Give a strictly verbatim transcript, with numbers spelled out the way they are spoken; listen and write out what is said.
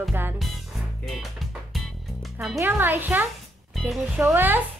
Gun. Okay. Come here, Elisha. Can you show us?